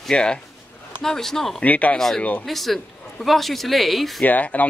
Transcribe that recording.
Yeah. No, it's not. And you don't know the law. Listen, we've asked you to leave. Yeah, and I'm